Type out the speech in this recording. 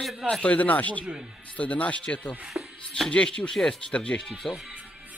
111. 111 to z 30 już jest, 40, co?